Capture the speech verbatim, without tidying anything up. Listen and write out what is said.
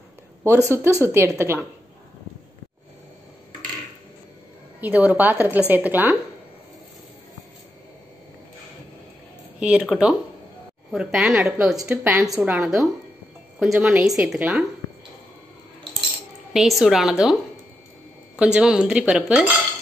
ஒரு சுற்று சுற்றி எடுத்துக்கலாம். இதை ஒரு பாத்திரத்தில் சேர்த்துக்கலாம். இது இருக்கட்டும். ஒரு பேன் அடுப்பில் வச்சுட்டு பேன் சூடானதும் கொஞ்சமாக நெய் சேர்த்துக்கலாம். நெய் சூடானதும் கொஞ்சமாக முந்திரி பருப்பு.